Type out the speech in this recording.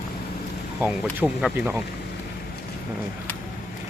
ห้องประชุมครับพี่น้อง